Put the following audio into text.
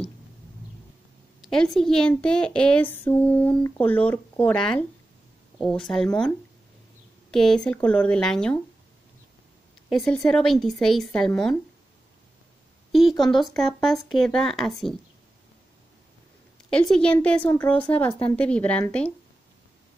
El siguiente es un color coral o salmón, que es el color del año. Es el 026 salmón y con dos capas queda así. El siguiente es un rosa bastante vibrante.